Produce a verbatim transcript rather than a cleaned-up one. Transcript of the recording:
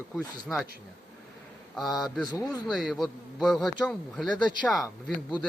Якесь значення. А Безглуздий, от багатьом глядачам він буде.